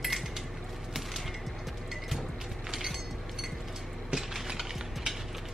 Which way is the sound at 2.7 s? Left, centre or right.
Centre.